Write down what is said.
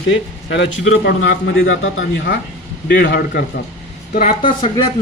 ते त्याला छिद्र पाडून आतमध्ये जातात आणि हा डेड हार्ड करतात. तर आता सगळ्यात